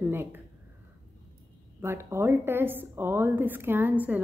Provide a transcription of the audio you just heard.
Neck. But all tests, all the scans and